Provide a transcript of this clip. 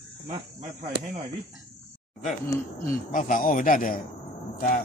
มาถ่ายให้หน่อยดิ ဘၣ်သးအီၣ်ဝဲဒၣ်ဒီး တၢ်